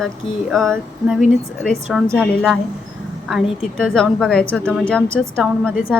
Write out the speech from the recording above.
की नवीनच रेस्टॉरंट झालेलं आहे आणि तिथं जाऊन बघायचं होतं, म्हणजे आमच्याच टाऊनमध्ये.